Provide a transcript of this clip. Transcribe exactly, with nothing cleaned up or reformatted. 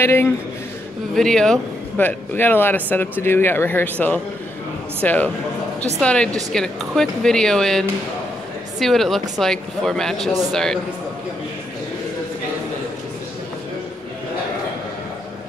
Exciting video, but we got a lot of setup to do. We got rehearsal, so just thought I'd just get a quick video in, see what it looks like before matches start.